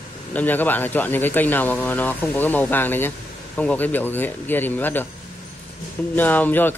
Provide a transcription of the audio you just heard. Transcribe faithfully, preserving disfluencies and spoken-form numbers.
Nên ra các bạn phải chọn những cái kênh nào mà nó không có cái màu vàng này nhé, không có cái biểu hiện kia thì mới bắt được. Do.